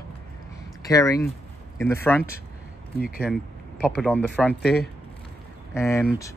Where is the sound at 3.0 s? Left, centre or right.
Left.